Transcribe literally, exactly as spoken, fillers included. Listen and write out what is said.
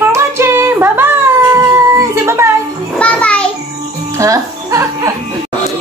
For watching. Bye-bye! Say bye-bye! Bye-bye. Huh?